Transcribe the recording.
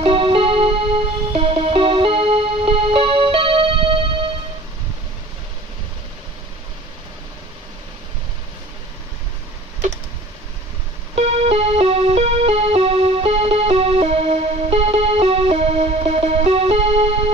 (no speech)